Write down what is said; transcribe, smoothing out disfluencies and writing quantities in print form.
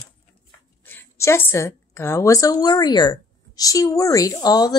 Jessica was a worrier. She worried all the